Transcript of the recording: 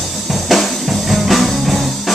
(no speech)